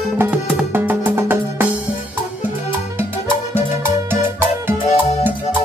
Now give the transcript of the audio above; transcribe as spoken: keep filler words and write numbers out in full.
(no speech)